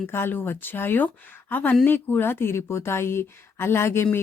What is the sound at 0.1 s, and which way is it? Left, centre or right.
Speech, left.